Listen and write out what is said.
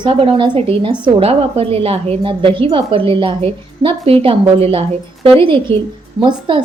डोसा बनवण्यासाठी ना सोडा वापरलेला आहे, ना दही वापरलेला आहे, ना पीठ आंबवलेलं आहे, तरी देखील मस्त.